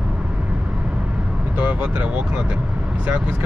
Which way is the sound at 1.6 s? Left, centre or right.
Right.